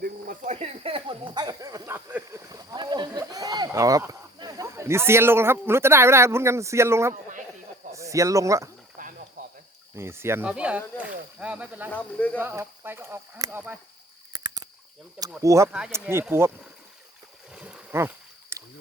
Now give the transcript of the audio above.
ดึงมาสร้อยแม่มันไม่มันหนักเลย เอาครับ นี่เซียนลงแล้วครับไม่รู้จะได้ไม่ได้ลุ้นกันเซียนลงครับ เซียนลงแล้ว นี่เซียน ออกนี่เหรอ เออไม่เป็นไรก็ออกไปก็ออกให้มันออกไป ปูครับ นี่ปูครับ